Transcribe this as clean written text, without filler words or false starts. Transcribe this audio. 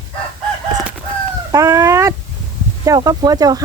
ปาด เจ้ากับผัวเจ้า